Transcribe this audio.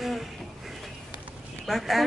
Back.